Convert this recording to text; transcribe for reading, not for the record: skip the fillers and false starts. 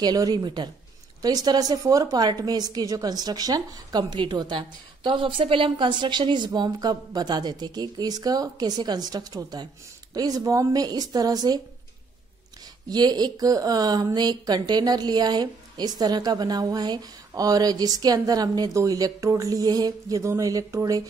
Calorimeter. तो इस तरह से 4 पार्ट में इसकी जो कंस्ट्रक्शन कंप्लीट होता है। तो अब सबसे पहले हम कंस्ट्रक्शन इस बॉम्ब का बता देते कि इसका कैसे कंस्ट्रक्ट होता है। तो इस बॉम्ब में इस तरह से ये एक हमने एक कंटेनर लिया है, इस तरह का बना हुआ है, और जिसके अंदर हमने 2 इलेक्ट्रोड लिए हैं, ये दोनों इलेक्ट्रोड है।